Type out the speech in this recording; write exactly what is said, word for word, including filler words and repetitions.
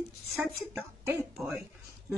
Sazietà e poi.